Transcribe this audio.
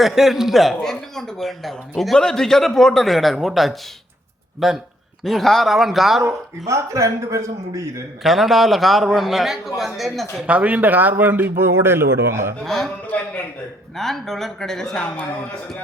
என்ன? என்ன கொண்டு வேண்டாம். உங்களை டிக்கெட்டு போட்டது கிடக்கு, போட்டாச்சு, டன். நீங்க கார், அவன் கார். இவாக்கு 2 வருஷம் முடியுது. கனடால கார் பண்ண. எனக்கு வந்து என்ன சொல்ல? பவீண்ட கார் வேண்டி போய் ஓடையில் விடுவாங்க. நான் டொலர் கடையில சாமான்.